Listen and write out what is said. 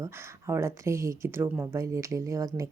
ಅವಳ ಹತ್ರ ಹೇಗಿದ್ದರೂ ಮೊಬೈಲ್ ಇರಲಿಲ್ಲ. ಇವಾಗ.